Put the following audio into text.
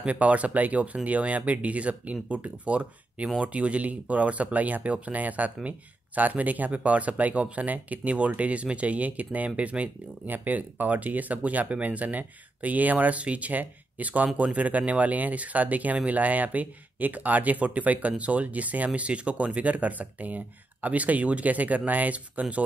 में power supply के option दिए हुए हैं यहाँ पे, DC sub input for remote usually power supply यहाँ पे ऑप्शन है। साथ में देखिए यहाँ पे पावर सप्लाई का ऑप्शन है, कितनी वोल्टेज इसमें चाहिए, कितने एम्पेयर में यहाँ पे पावर चाहिए, सब कुछ यहाँ पे मेंशन है। तो ये हमारा स्विच है, इसको हम कॉन्फ़िगर करने वाले हैं। इसके साथ देखिए हमें मिला है यहाँ पे एक RJ45 console, जिससे हम इस स्विच को कॉन्फ़िगर कर सकते हैं। अब इसका यूज कैसे करना है, इस कंसोल।